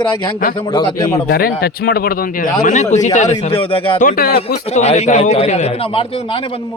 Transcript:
ಆಗಿ ಹೆಂಗ್ ಕೆಲಸ ಮಾಡೋದು ಅದೇ ಮಾಡ್ಬೇಕು. ದರೇನ್ ಟಚ್ ಮಾಡಬಾರ್ದು ಅಂತ ಹೇಳಿ ಮನೆ ಕುಸಿತಾ ಇದೆ ಸರ್. ಹೋದಾಗ ತೋಟ ಕುಸಿತು. ಆಯ್ತು, ಆಯ್ತು, ಆಯ್ತು. ನಾವು ಮಾಡ್ತೀವಿ, ನಾನೇ ಬಂದು.